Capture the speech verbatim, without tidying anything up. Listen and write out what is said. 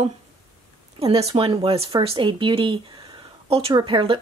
And this one was First Aid Beauty Ultra Repair Lip.